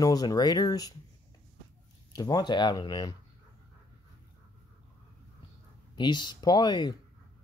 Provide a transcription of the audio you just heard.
And Raiders. Davante Adams, man. He's probably